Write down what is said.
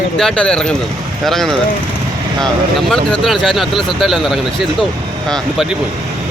ഇതായിട്ടത് ഇറങ്ങുന്നത്. ഇറങ്ങുന്നത്. നമ്മൾ ശ്രദ്ധയാണ്, ചേട്ടൻ അത്ര ശ്രദ്ധയിലാണ് ഇറങ്ങുന്നത്. പക്ഷെ എന്തോ ഒന്ന് പറ്റിപ്പോയി.